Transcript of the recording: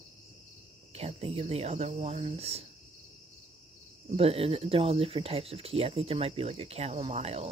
Can't think of the other ones. But they're all different types of tea. I think there might be like a chamomile.